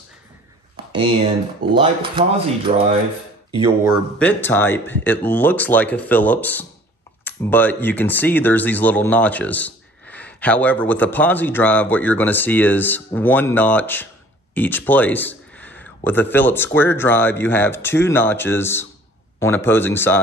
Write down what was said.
And like Pozidriv, your bit type, it looks like a Phillips, but you can see there's these little notches. However, with the Pozidriv, what you're going to see is one notch each place. With a Phillips square drive, you have two notches on opposing sides.